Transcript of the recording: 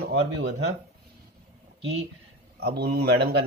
और भी हुआ था कि अब उन मैडम का।